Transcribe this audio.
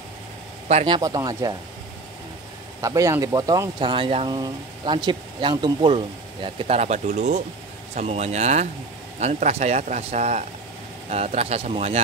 Pernya potong aja. Tapi yang dipotong jangan yang lancip, yang tumpul ya. Kita raba dulu sambungannya, nanti terasa ya, terasa sambungannya.